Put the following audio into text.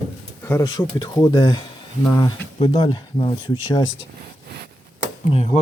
Хорошо підходить на педаль, на оцю часть.